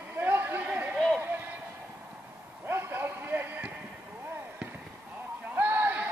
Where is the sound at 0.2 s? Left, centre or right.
Right.